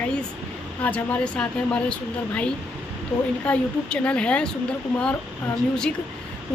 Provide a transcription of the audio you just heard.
Guys, आज हमारे साथ है हमारे सुंदर भाई। तो इनका यूट्यूब चैनल है सुंदर कुमार म्यूज़िक।